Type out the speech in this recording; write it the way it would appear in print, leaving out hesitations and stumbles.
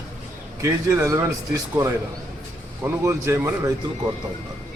కేజీలు ఎలవెన్స్ తీసుకోనైనా కొనుగోలు చేయమని రైతులు కోరుతూ ఉన్నారు.